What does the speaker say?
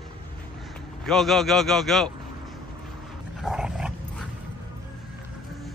Go, go, go, go, go.